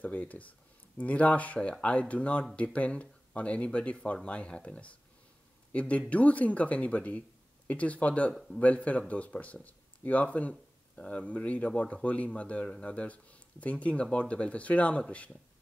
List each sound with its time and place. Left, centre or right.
0.0 s speech: left